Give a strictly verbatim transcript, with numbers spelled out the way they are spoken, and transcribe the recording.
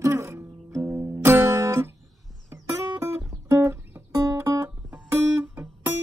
(no speech)